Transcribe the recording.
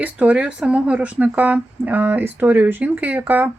Історію самого рушника, історію жінки, яка